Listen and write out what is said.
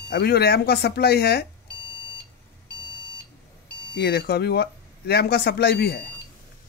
अभी जो रैम का सप्लाई है ये देखो, अभी रैम का सप्लाई भी है।